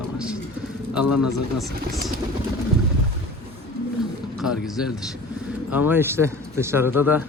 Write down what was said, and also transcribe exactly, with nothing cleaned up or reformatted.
Maşallah. Allah nazardan saklasın. Kar güzeldir. Ama işte dışarıda da.